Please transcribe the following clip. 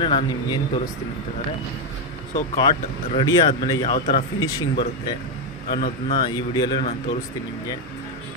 ನಾನು ನಿಮ್ಗೆ ಏನು ತೋರಿಸ್ತೀನಿ ಅಂತಂದರೆ, ಸೊ ಕಾಟ್ ರೆಡಿ ಆದಮೇಲೆ ಯಾವ ಥರ ಫಿನಿಶಿಂಗ್ ಬರುತ್ತೆ ಅನ್ನೋದನ್ನ ಈ ವಿಡಿಯೋಲ್ಲೇ ನಾನು ತೋರಿಸ್ತೀನಿ ನಿಮಗೆ.